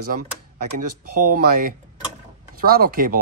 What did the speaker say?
I can just pull my throttle cable.